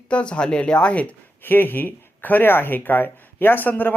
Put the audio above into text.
झालेले आहेत, हेही खरे आहे काय? या संदर्भात.